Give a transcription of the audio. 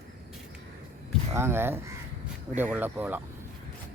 வாங்க வீடியோக்குள்ளே போகலாம்.